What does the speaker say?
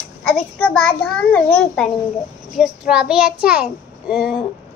अब इसके बाद हम रिंग पहनेंगे। जो स्ट्रॉबेरी अच्छा है।